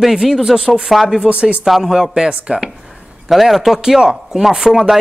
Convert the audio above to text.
Bem-vindos, eu sou o Fábio e você está no Royal Pesca. Galera, tô aqui ó, com uma forma da